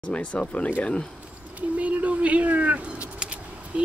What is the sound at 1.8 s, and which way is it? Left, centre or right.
Speech, right.